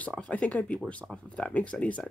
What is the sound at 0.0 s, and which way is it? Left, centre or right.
Speech, centre.